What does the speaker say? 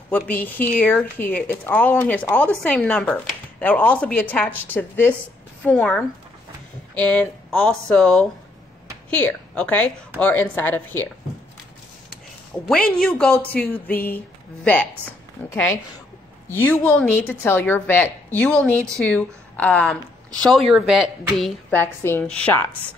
Would be here, here. It's all on here. It's all the same number. That will also be attached to this form and also here, okay, or inside of here. When you go to the vet, okay, you will need to tell your vet, you will need to show your vet the vaccine shots.